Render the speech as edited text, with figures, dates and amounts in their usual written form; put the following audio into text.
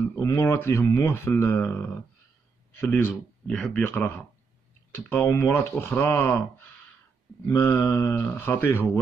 الامورات اللي يهموه في l'ISO اللي يحب يقراها. تبقى امورات أخرى ما خاطيه هو.